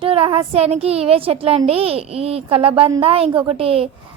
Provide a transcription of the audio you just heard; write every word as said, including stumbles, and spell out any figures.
రహస్యానికి ఇవే చెట్లు అండి. ఈ కలబంద, ఇంకొకటి.